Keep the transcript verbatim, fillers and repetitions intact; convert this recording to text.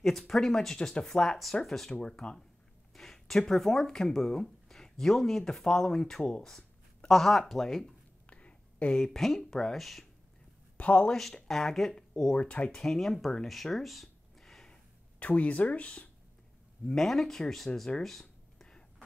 It's pretty much just a flat surface to work on. To perform Kenbu, you'll need the following tools: a hot plate, a paintbrush, polished agate or titanium burnishers, tweezers, manicure scissors,